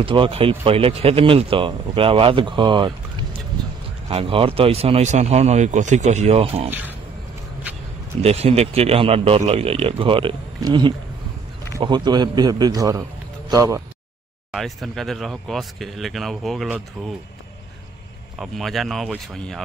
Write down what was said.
जोतबा पहिले खेत मिलतो, ओकरा बाद घर। आ घर तो ऐसन ऐसन हो न कि कथी कहियो हम, देखी देख के हमरा डर लग जाइए घरे। बहुत हेवी हेवी घर हो। तब बारिश तनका देर रहो कस के, लेकिन अब हो गेलो धूप, अब मजा न अबै छौ हियाँ।